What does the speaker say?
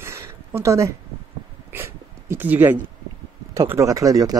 本当はね、1時ぐらいにトーク動画撮れる予定。